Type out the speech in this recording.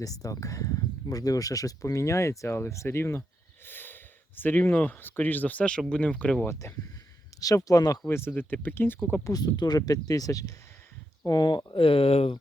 Десь так. Можливо, ще щось поміняється, але все рівно, скоріш за все, що будемо вкривати. Ще в планах висадити пекінську капусту, теж 5000. О,